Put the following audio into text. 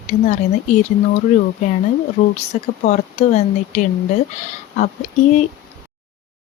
എന്ന് പറയുന്നത് 200 രൂപയാണ്. റൂട്ട്സൊക്കെ പുറത്ത് വന്നിട്ടുണ്ട്. അപ്പോൾ ഈ